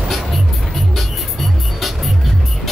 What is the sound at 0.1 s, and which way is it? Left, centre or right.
Music, centre.